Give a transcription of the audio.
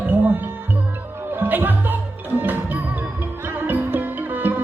โอ้ย ไอ้บัตรตบ